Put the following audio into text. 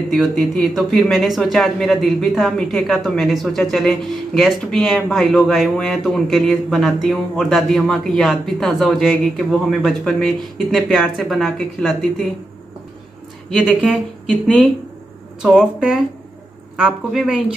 होती थी। तो फिर मैंने सोचा आज मेरा दिल भी था मीठे का, तो मैंने सोचा चले गेस्ट भी हैं, भाई लोग आए हुए हैं, तो उनके लिए बनाती हूँ और दादी अम्मा की याद भी ताज़ा हो जाएगी कि वो हमें बचपन में इतने प्यार से बना के खिलाती थी। ये देखें कितनी सॉफ्ट है। आपको भी मैं।